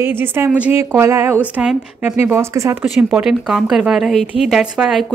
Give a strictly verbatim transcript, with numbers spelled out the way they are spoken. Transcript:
जिस टाइम मुझे ये कॉल आया उस टाइम मैं अपने बॉस के साथ कुछ इंपॉर्टेंट काम करवा रही थी, that's why I.